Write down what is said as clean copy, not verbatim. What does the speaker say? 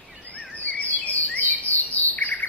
(no speech)